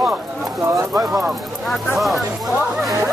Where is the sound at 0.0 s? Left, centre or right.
Centre.